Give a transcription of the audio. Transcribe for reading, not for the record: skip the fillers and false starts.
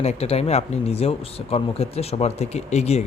একটা টাইমে আপনি নিজেও কর্মক্ষেত্রে সবার থেকে এগিয়ে।